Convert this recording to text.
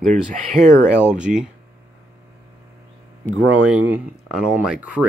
There's hair algae growing on all my